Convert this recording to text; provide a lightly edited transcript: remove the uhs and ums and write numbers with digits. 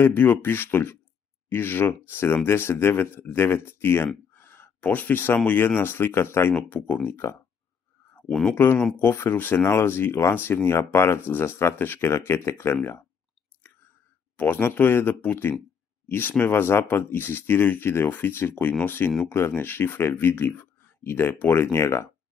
Je bio pištolj IŽ-79-9TM. Postoji samo jedna slika tajnog pukovnika. U nuklearnom koferu se nalazi lansirni aparat za strateške rakete Kremlja. Poznato je da Putin ismeva Zapad insistirajući da je oficir koji nosi nuklearne šifre vidljiv i da je pored njega.